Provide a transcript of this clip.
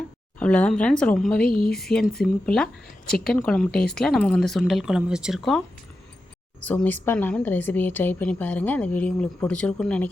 அவ்வளோதான் ஃப்ரெண்ட்ஸ், ரொம்பவே easy and சிம்பிளாக சிக்கன் குழம்பு டேஸ்ட்டில் நம்ம வந்து சுண்டல் குழம்பு வச்சுருக்கோம். ஸோ மிஸ் பண்ணாமல் இந்த ரெசிபியை ட்ரை பண்ணி பாருங்கள். இந்த வீடியோ உங்களுக்கு பிடிச்சிருக்குன்னு நினைக்கிறேன்.